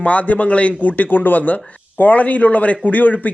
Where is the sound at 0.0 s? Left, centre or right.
Left.